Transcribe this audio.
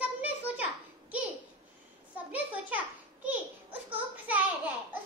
सबने सोचा कि उसको फंसाया जाए।